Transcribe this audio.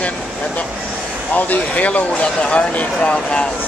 And all the halo that the Harley crown has.